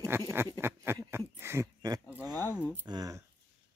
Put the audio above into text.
Kwa sababu.